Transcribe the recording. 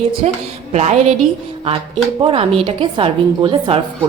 গিয়েছে, প্রায় রেডি। আর এরপর আমি এটাকে সার্ভিং বলে সার্ভ করব।